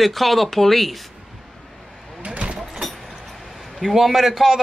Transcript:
To call the police. You want me to call the